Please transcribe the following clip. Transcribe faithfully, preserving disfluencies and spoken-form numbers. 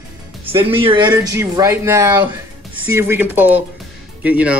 Send me your energy right now. See if we can pull, get, you know.